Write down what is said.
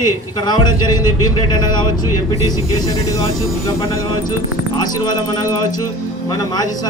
ఇక్కడ రావడం జరిగింది. భీమరెడ్డి అన్న కావచ్చు, ఎంపీటీసీ కేశవరెడ్డి కావచ్చు, బుగ్గప్పన్న కావచ్చు, ఆశీర్వాదం అన్న కావచ్చు, మన మాజీ.